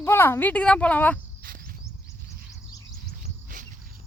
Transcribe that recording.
போகலாம், வீட்டுக்கு தான் போகலாம், வா.